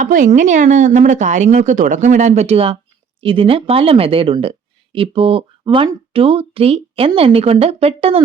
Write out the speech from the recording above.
അപ്പോൾ എങ്ങനെയാണ് നമ്മുടെ കാര്യങ്ങൾക്ക് തുടക്കമിടാൻ പറ്റുക? ഇതിന് പല മെത്തേഡുണ്ട്. ഇപ്പോ 1 2 3 എന്നെണ്ണിക്കൊണ്ട് പെട്ടെന്ന്.